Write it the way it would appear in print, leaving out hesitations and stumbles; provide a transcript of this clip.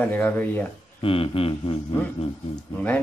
Ka iya.